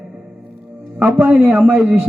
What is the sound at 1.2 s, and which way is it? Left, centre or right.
Speech, right.